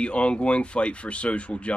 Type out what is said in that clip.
The ongoing fight for social justice.